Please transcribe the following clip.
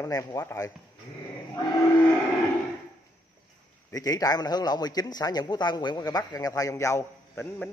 Anh em quá trời. Địa chỉ trại mình Hương Lộ 19, xã Nhuận Phú Tân, huyện Cái Bắc, gần nhà thờ Dòng Dầu, tỉnh Bến.